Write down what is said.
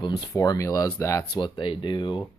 Formulas, that's what they do.